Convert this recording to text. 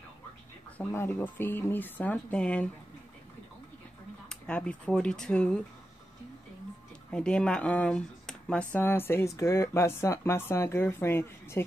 Somebody go feed me something. I'll be 42. And then my son said his girl, my son girlfriend take.